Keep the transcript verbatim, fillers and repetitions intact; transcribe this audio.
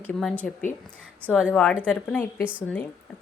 ఇమ్మని చెప్పి. సో అది వాడి తరపున ఇప్పిస్తుంది.